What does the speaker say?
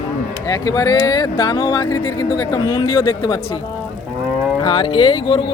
একেবারে দানব আকৃতির কিন্তু একটা মুন্ডিও দেখতে পাচ্ছি। আর এই গরুগুলো।